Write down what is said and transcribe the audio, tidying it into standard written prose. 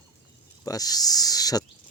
5-7।